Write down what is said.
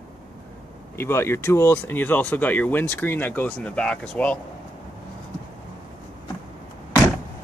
You've got your tools, and you've also got your windscreen that goes in the back as well.